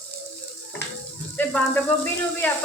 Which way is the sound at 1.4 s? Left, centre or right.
Centre.